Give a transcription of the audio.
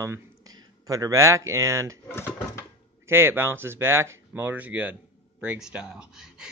Put her back, and okay, it bounces back. Motor's good. Briggs style.